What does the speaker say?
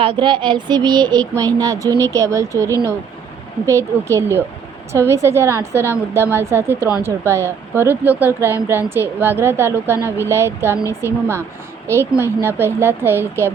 વાગરા એલસીબીએ એક મહિના જૂની કેબલ ચોરીનો ભેદ ઉકેલ્યો, 26,800ના મુદ્દામાલ સાથે ત્રણ ઝડપાયા. ભરૂચ લોકલ ક્રાઇમ બ્રાન્ચે વાગરા તાલુકાના વિલાયત ગામની સીમમાં એક મહિના પહેલા થયેલ કેબલ.